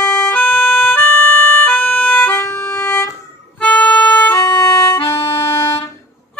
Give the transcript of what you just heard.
(no speech)